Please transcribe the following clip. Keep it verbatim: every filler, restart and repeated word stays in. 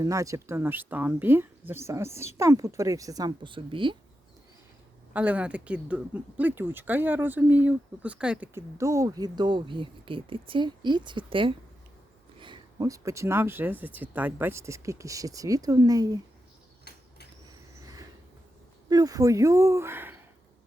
Начебто на штамбі. Штамп утворився сам по собі. Але вона такі плетючка, я розумію, випускає такі довгі-довгі китиці і цвіте. Ось починав вже зацвітати. Бачите, скільки ще цвіту в неї. Blue for you.